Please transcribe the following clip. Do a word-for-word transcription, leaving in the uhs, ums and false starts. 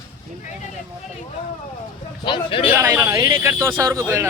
ಇರೋಣ ಇರೋಣ, I D card ತೋರ್ಸೋರ್ಗು ಬೇಡ.